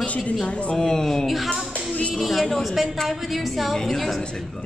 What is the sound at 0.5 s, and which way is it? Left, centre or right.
Speech, left.